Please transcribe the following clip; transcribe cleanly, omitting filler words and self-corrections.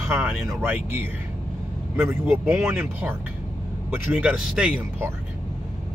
Behind in the right gear. Remember, you were born in park, but you ain't got to stay in park.